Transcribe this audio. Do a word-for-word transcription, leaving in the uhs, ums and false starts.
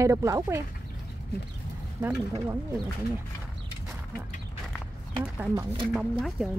Đục lỗ của em. Đó, mình phải quấn luôn rồi cả nhà. Đó. Đó, tại mận em bông quá trời.